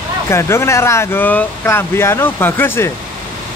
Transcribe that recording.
Gandung nek ra nggo klambi anu bagus sih.